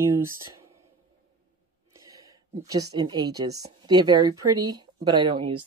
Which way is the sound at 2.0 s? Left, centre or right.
Centre.